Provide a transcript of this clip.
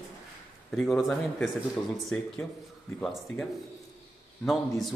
Rigorosamente seduto sul secchio di plastica, non di